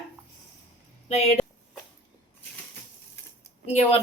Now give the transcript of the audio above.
நான் இங்கே ஒரு.